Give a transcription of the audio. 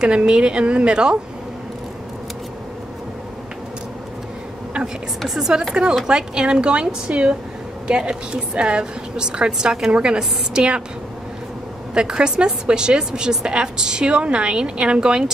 Gonna meet it in the middle. Okay, so this is what it's gonna look like, and I'm going to get a piece of just cardstock and we're gonna stamp the Christmas Wishes, which is the F209, and I'm going